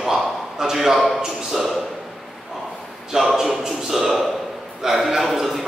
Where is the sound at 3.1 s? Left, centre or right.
Centre.